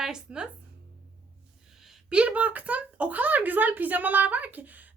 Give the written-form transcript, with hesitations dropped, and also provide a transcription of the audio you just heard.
Bir baktım o kadar güzel pijamalar var ki.